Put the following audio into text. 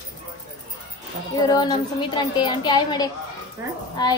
ಇವರು ನಮ್ಮ Sumitra aunty. Aunty, ಆಯ್ ಮಾಡಿ, ಆಯ್.